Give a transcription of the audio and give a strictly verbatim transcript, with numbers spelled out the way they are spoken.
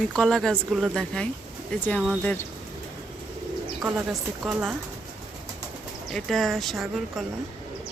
কলা গাছগুলো দেখাই। এই যে আমাদের কলা গাছে কলা, এটা সাগর কলা।